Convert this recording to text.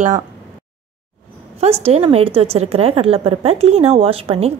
first நம்ம எடுத்து வச்சிருக்கிற கடலைப்பருப்பை க்ளீனாக வாஷ் பண்ணி